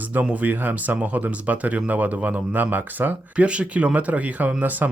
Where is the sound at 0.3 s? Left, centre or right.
Right.